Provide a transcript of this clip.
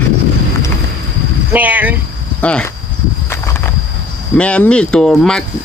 แม่น อ่ะ แม่มีตัวมัก